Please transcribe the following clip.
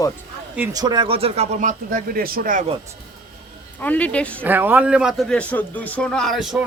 300 টাকা গজের কাপড় মাত্র থাকবে 150 টাকা গজ। অনলি 150। হ্যাঁ, অনলি মাত্র 150, 200 না 250।